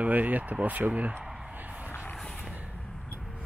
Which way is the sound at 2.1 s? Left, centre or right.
Centre.